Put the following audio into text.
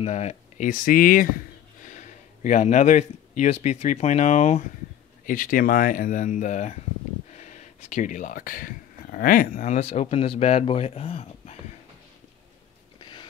The AC, we got another USB 3.0, HDMI, and then the security lock. All right, now let's open this bad boy up.